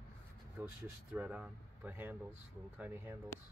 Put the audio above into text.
Those just thread on by handles, little tiny handles.